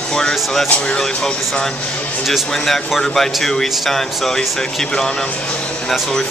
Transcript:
Quarter, so that's what we really focus on, and just win that quarter by 2 each time. So he said keep it on them, and that's what we